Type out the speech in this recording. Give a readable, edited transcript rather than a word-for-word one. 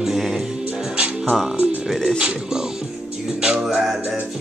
Man. Huh, read that shit, bro. You know I love you.